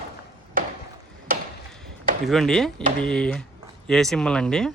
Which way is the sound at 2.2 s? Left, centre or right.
Centre.